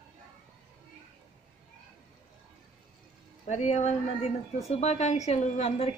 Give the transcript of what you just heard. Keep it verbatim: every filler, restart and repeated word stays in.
పర్యావరణ దినోత్సవ శుభాకాంక్షలు అందరికీ.